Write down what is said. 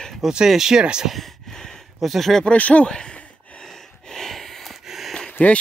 Оце я ще раз. Оце що я пройшов. Я.